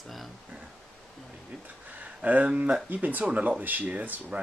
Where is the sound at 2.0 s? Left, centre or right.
Right.